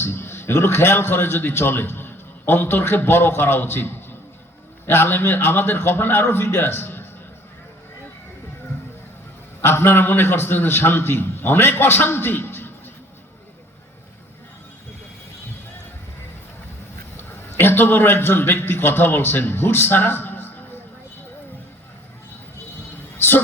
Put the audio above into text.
এগুলো খেয়াল করে যদি চলে, অন্তরকে বড় করা উচিত। আলেমের আমাদের কপালে আরো ভিড়ে আছে। আপনারা মনে করছেন শান্তি, অনেক অশান্তি। এত বড় একজন ব্যক্তি কথা বলছেন হুশ ছাড়া।